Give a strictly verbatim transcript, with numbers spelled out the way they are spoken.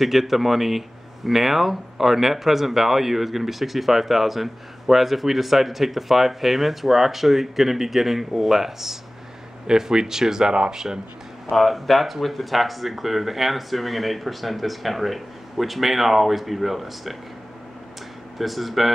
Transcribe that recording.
To get the money now, our net present value is gonna be sixty-five thousand dollars, whereas if we decide to take the five payments, we're actually gonna be getting less if we choose that option. Uh, that's with the taxes included and assuming an eight percent discount rate, which may not always be realistic. This has been